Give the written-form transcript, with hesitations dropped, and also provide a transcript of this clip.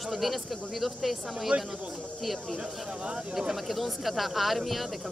Што денеска го видовте е само еден од тие примери. Дека македонската армија, дека